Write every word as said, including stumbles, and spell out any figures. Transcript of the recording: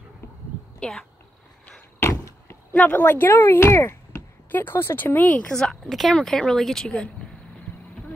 Yeah. No, but like, get over here. Get closer to me, because the camera can't really get you good.